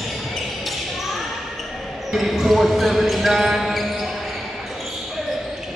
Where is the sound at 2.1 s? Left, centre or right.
Centre.